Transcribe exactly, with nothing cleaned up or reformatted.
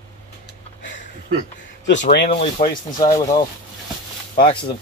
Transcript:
Just randomly placed inside with all boxes of.